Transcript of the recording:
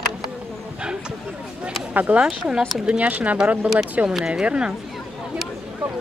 А Глаша у нас от Дуняши, наоборот, была темная, верно?